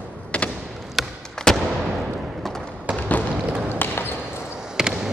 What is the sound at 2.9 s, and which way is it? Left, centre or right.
Fireworks, left.